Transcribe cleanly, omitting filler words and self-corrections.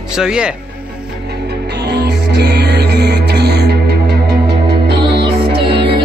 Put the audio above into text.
So yeah.